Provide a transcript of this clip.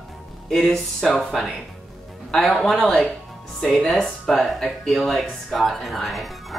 It is so funny. I don't want to like say this, but I feel like Scott and I are